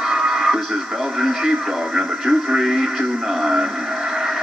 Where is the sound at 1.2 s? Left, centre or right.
Centre.